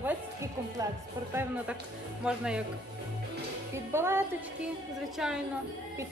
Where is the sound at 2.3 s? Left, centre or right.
Centre.